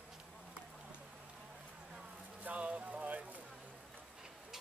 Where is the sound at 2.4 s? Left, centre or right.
Right.